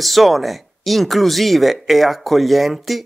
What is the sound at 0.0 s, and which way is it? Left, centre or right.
Speech, centre.